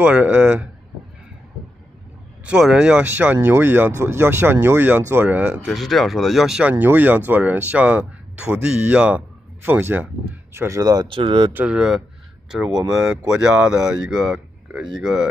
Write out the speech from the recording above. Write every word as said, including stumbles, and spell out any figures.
做人，呃，做人要像牛一样做，要像牛一样做人，对，是这样说的，要像牛一样做人，像土地一样奉献。确实的，就是这是这是我们国家的一个一个。